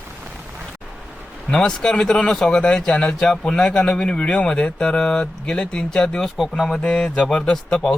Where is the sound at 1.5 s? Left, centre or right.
Centre.